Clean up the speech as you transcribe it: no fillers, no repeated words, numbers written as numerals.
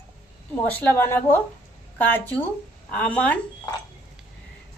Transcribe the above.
মশলা বানাবো কাজু, আমান।